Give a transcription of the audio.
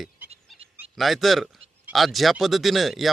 नाहीतर आज ज्या पद्धतीनं या.